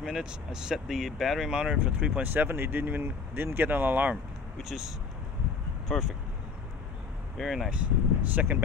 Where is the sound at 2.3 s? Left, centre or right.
Right.